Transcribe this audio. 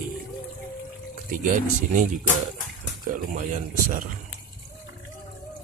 Ketiga di sini juga agak lumayan besar.